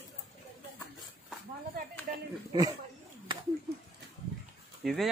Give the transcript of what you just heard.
ഇത്.